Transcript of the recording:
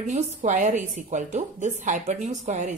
Square is equal to this hypotenuse square.